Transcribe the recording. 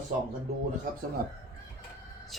ส่องกันดูนะครับสำหรับ